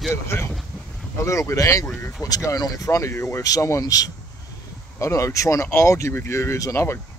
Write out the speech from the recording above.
Get a little bit angry with what's going on in front of you, or if someone's, I don't know, trying to argue with you is another